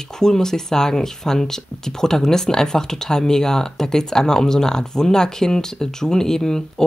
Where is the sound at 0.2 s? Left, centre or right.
Centre.